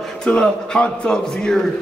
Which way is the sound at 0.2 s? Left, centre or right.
Centre.